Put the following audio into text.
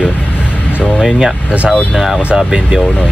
So ngayon nga, sasahod na nga ako sa 21.